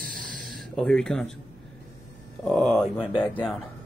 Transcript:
Oh, here he comes. Oh, he went back down.